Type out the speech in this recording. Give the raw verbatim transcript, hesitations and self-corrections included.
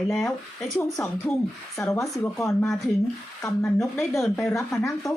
แล้ว และช่วงสองทุ่มสารวัตรศิวกรมาถึง กำนันนกได้เดินไปรับมานั่งโต๊ะ